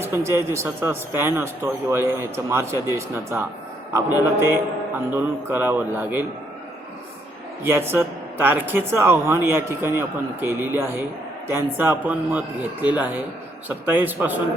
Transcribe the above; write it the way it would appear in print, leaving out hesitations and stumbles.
45 दिवसाचा स्पॅन असतो हिवाळी याचा मार्च अधिवेशनाचा, आपल्याला ते आंदोलन करावं लागेल. याचं तारखेचं आव्हान या ठिकाणी आपण केलेले आहे, त्यांचं आपण मत घेतलेलं आहे. 27पासून.